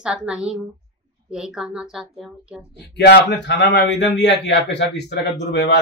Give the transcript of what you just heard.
साथ नहीं हो, यही कहना चाहते हैं। और क्या? क्या आपने थाना में आवेदन दिया कि आपके साथ इस तरह का दुर्व्यवहार?